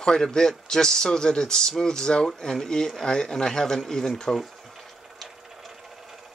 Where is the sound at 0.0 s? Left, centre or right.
Centre.